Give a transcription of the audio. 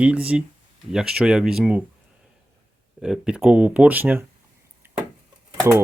Гільзі, якщо я візьму підкову поршня, то